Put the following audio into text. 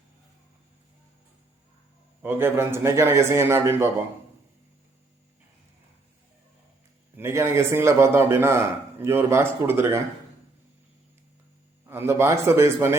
Okay friends, இன்றைக்கான guessing என்ன அப்படின்னு பார்ப்போம். இன்றைக்கான கெஸிங்கில் பார்த்தோம் அப்படின்னா இங்கே ஒரு பாக்ஸ் கொடுத்துருக்கேன். அந்த பாக்ஸை பேஸ் பண்ணி.